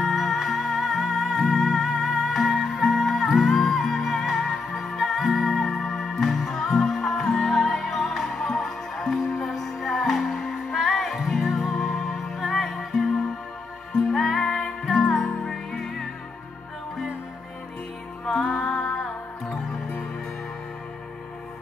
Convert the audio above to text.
So high I almost touch the sky. Thank you, thank you, thank God for you, the wind beneath my wings.